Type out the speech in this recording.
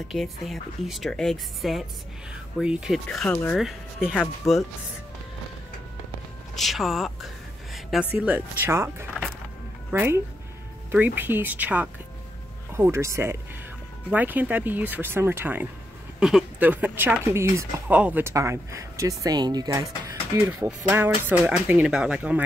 Buckets. They have Easter egg sets where you could color. They have books, chalk. Now see, look, chalk, right? 3-piece chalk holder set. Why can't that be used for summertime? The chalk can be used all the time. Just saying, you guys. Beautiful flowers. So I'm thinking about like all my